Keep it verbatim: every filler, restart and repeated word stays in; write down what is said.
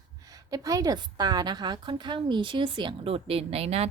ได้ไพ่ The Star นะคะ ค่อนข้างมีชื่อเสียงโดดเด่นในหน้า